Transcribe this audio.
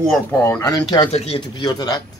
4 pound, and him can't take 80p out of that.